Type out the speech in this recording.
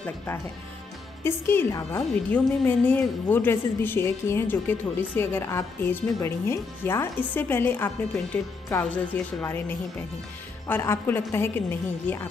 लगता है। इसके अलावा वीडियो में मैंने वो ड्रेसेस भी शेयर किए हैं जो कि थोड़ी सी अगर आप एज में बड़ी हैं या इससे पहले आपने प्रिंटेड ट्राउज़र्स या शलवारें नहीं पहनी और आपको लगता है कि नहीं, ये।